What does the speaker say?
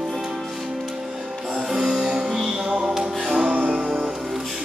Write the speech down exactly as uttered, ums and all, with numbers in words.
My very own color.